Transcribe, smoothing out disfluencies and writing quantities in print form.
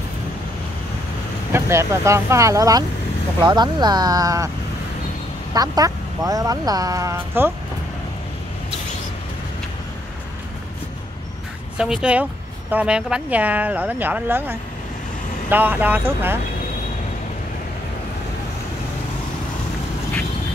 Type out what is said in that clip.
Rất đẹp bà con, có hai loại bánh, một loại bánh là 8 tấc, một loại bánh là thước. Xong đi chú Hiếu, cho em cái bánh ra, loại bánh nhỏ bánh lớn này, đo thước nè.